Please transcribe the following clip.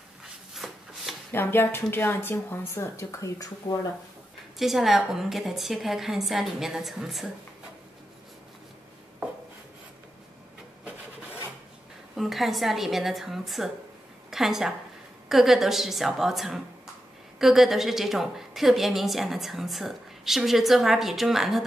两边呈这样金黄色就可以出锅了。接下来我们给它切开，看一下里面的层次。我们看一下里面的层次，看一下，个个都是小薄层，个个都是这种特别明显的层次，是不是做法比蒸馒头？